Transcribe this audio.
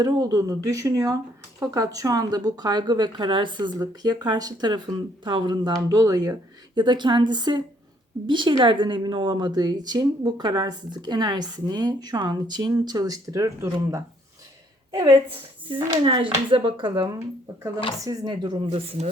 Olduğunu düşünüyor. Fakat şu anda bu kaygı ve kararsızlık ya karşı tarafın tavrından dolayı ya da kendisi bir şeylerden emin olamadığı için bu kararsızlık enerjisini şu an için çalıştırır durumda. Evet, sizin enerjinize bakalım. Bakalım siz ne durumdasınız?